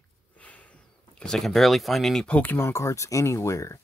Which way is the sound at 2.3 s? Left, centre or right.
Centre.